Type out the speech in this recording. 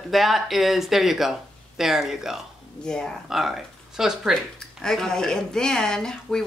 That is, there you go. There you go. Yeah. All right. So it's pretty. Okay, and then we